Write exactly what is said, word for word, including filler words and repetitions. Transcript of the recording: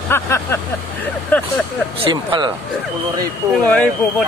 Simple. Sepuluh ribu. Sepuluh ribu.